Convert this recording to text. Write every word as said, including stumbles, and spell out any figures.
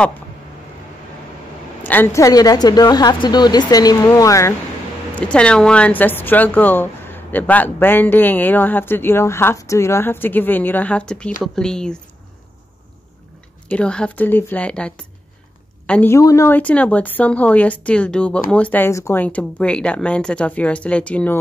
Up and tell you that you don't have to do this anymore. The Ten of Wands, the struggle, the back bending. You don't have to, you don't have to, you don't have to give in. You don't have to people please. You don't have to live like that. And you know it, you know, but somehow you still do. But Most High is going to break that mindset of yours to let you know.